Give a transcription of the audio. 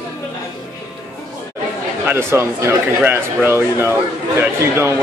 I just told him, you know, congrats, bro. You know, yeah, keep doing.